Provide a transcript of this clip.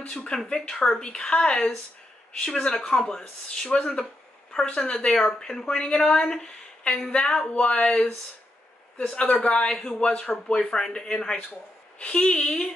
To convict her because she was an accomplice. She wasn't the person that they are pinpointing it on, and that was this other guy who was her boyfriend in high school. He